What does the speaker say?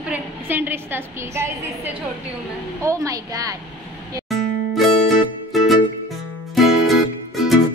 Send rishtas please. Guys, इससे छोटी हूँ मैं। Oh my God.